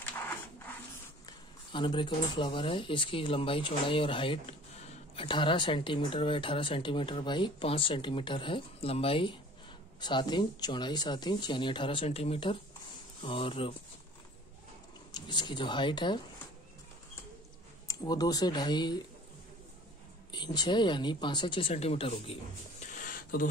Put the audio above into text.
Unbreakable flower है। इसकी लंबाई, चौड़ाई और height 18 centimetre by 18 centimetre by 5 centimetre है। लंबाई 7 इंच, चौड़ाई 7 इंच यानी 18 सेंटीमीटर, और इसकी जो हाइट है वो 2 से 2.5 इंच है यानी 5 से 6 सेंटीमीटर होगी। तो।